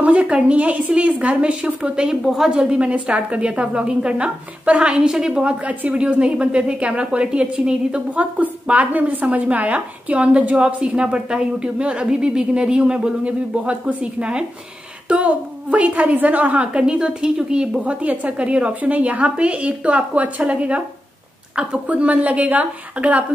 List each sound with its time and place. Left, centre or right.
0.0 s a woman's voice: right
8.4 s a woman's voice: right
16.8 s a woman's voice: centre
17.8 s a woman's voice: right